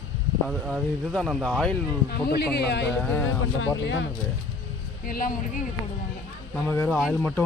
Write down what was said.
அது இதுதான் அந்த ஆயில் போட்டு அந்த பாட்டில் தான் அது. எல்லா மூலிகையும் இங்கே போடுவாங்க. நம்ம வெறும் ஆயில் மட்டும்.